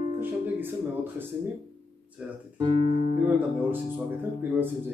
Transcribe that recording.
და შემდეგ ისე მეოთხე სიმი ცერა თითით. პირველ და მეორე სიმს ვაკეთებთ, პირველ სიმზე.